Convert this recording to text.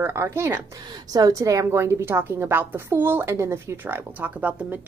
Arcana. So today I'm going to be talking about the Fool, and in the future I will talk about the